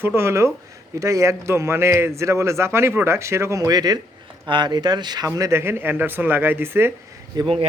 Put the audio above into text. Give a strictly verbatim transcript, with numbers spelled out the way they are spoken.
ছোট হলেও এটা একদম মানে যেটা বলে জাপানি প্রোডাক্ট সেরকম ওয়েটের। আর এটার সামনে দেখেন অ্যান্ডারসন লাগাই দিছে এবং।